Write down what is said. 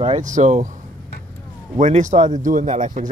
Right? So when they started doing that, like for example,